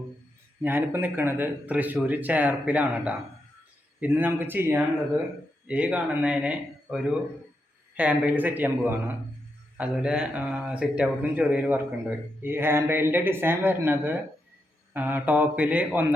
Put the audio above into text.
ഞാനിപ്പോൾ നിൽക്കുന്നത് തൃശ്ശൂർ ചേർപ്പിലാണ് കേട്ടോ. ഇന്ന് നമുക്ക് ചെയ്യാനുള്ളത് ഈ കാണുന്നതിനെ ഒരു hand rail set ചെയ്യാൻ പോവാണ്. അതുപോലെ സിറ്റ് ഔട്ടിനും ചെറിയൊരു വർക്കുണ്ട്. ഈ ഹാൻഡ് റെയിലിന്റെ ഡിസൈൻ വരുന്നത് ടോപ്പിൽ 1.5.